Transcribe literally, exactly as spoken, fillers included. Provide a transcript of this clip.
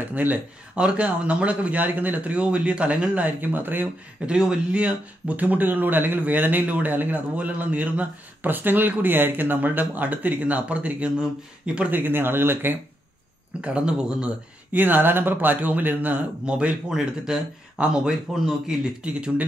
കിടക്കുന്നല്ലേ. അവർക്ക് നമ്മളൊക്കെ വിചാരിക്കുന്നതിൽ എത്രയോ വലിയ തലങ്ങളിലായിരിക്കും, അത്രയോ എത്രയോ വലിയ ബുദ്ധിമുട്ടുകളിലൂടെ അല്ലെങ്കിൽ വേദനയിലൂടെ അല്ലെങ്കിൽ അതുപോലെയുള്ള നീറുന്ന പ്രശ്നങ്ങളിൽ കൂടിയായിരിക്കും നമ്മളുടെ അടുത്തിരിക്കുന്ന അപ്പുറത്തിരിക്കുന്നതും ഇപ്പുറത്തിരിക്കുന്ന ആളുകളൊക്കെ കടന്നു പോകുന്നത്. ഈ നാലാം നമ്പർ പ്ലാറ്റ്ഫോമിലിരുന്ന് മൊബൈൽ ഫോൺ എടുത്തിട്ട് ആ മൊബൈൽ ഫോൺ നോക്കി ലിപ്സ്റ്റിക്ക് ചുണ്ടിൽ.